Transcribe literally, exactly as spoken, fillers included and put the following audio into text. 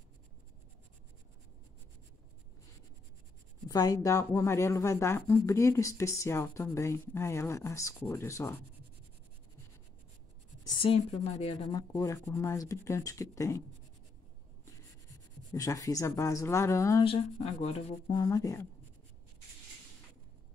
Vai dar, o amarelo vai dar um brilho especial também a ela, as cores, ó. Sempre o amarelo é uma cor, a cor mais brilhante que tem. Eu já fiz a base laranja, agora eu vou com o amarelo.